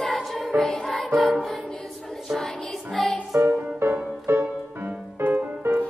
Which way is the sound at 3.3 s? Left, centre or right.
Right.